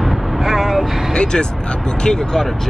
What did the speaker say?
They just, when Keegan Carter.